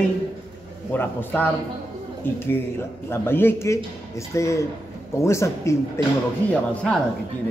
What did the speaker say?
Por apostar y que Lambayeque esté con esa tecnología avanzada que tiene.